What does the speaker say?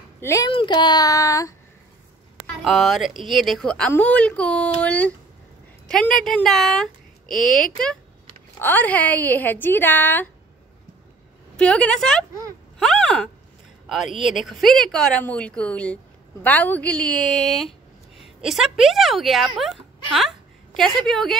लिमका। और ये देखो अमूल कूल, ठंडा ठंडा। एक और है, ये है जीरा। पियोगे ना सब? हाँ। और ये देखो फिर एक और अमूल कूल बाबू के लिए। ये सब पी जाओगे आप? हाँ, कैसे पियोगे?